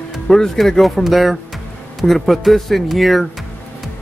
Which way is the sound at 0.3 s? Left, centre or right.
Centre.